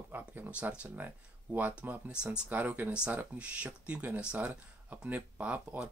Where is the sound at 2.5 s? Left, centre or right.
Right.